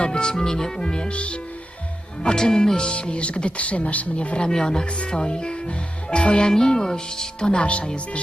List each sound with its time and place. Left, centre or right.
0.0 s speech: left
2.2 s speech: left
2.9 s speech: left
4.4 s speech: left
7.6 s speech: left